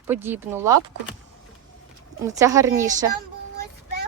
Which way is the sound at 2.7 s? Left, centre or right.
Right.